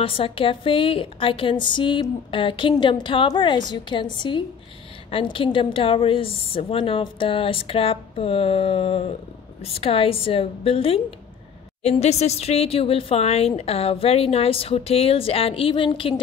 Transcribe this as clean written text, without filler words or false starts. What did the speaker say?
Masa Cafe. I can see Kingdom Tower, as you can see, and Kingdom Tower is one of the Skrapp skies building. In this street you will find very nice hotels, and even Kingdom.